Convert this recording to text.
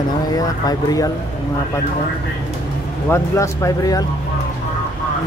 Ano, yeah, 5 riyal mga pan. One glass 5 riyal.